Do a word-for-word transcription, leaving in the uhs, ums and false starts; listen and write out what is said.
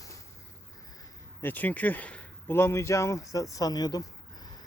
E çünkü bulamayacağımı sanıyordum.